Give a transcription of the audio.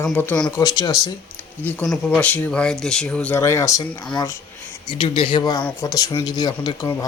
এখন বর্তমানে কষ্টে আছি। যদি কোনো প্রবাসী ভাই, দেশি হোক, যারাই আছেন, আমার ইউটিউব দেখে বা আমার কথা শুনে যদি আপনাদের কোনো ভালো।